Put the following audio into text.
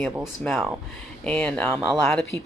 Smell. And a lot of people